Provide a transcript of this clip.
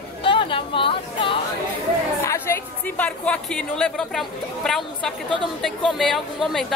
Ana Mata. A gente desembarcou aqui, não lembrou pra almoçar, porque todo mundo tem que comer em algum momento.